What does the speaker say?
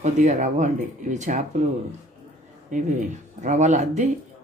కొద్దిగా రవ్వ అండి. ఇవి చేపలు, ఇవి రవ్వలు అద్ది.